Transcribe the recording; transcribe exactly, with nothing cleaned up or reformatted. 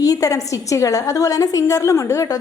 ഈ തരം സ്റ്റിച്ചുകൾ. അതുപോലെ തന്നെ സിംഗറിലുമുണ്ട് കേട്ടോ.